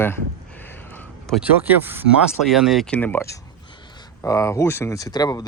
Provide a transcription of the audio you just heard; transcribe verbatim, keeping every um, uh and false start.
Потьоків масла я ніякі не бачу. А, гусениці треба буде.